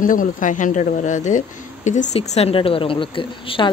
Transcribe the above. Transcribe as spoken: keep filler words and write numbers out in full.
வந்து உங்களுக்கு five hundred வராது, இது சிக்ஸ் ஹண்ட்ரட் வரும் உங்களுக்கு. ஷால்.